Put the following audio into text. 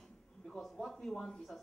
Because what we want is a